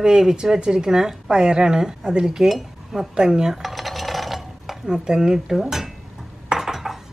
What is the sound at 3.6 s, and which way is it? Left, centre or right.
Dishes, centre.